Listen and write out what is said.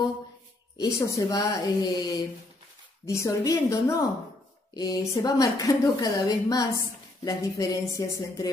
Eso se va disolviendo, ¿no? Se va marcando cada vez más las diferencias entre